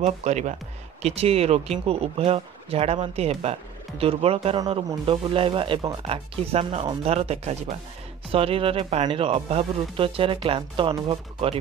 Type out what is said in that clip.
କରିବା, କିଛି ରୋଗୀଙ୍କୁ ଉଭୟ ଝାଡ଼ାବାନ୍ତି ହେବା, ଦୁର୍ବଳ କାରଣରୁ ମୁଣ୍ଡ ବୁଲାଇବା ଏବଂ ଆଖି ସାମ୍ନା ଅନ୍ଧାର ଦେଖାଯିବା, ଶରୀରରେ ପାଣିର ଅଭାବରୁ ତ୍ୱଚାରେ କ୍ଳାନ୍ତ ଅନୁଭବ କରିବା।